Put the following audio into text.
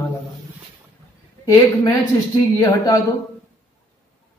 लगा दो। एक मैच स्टिक ये हटा दो।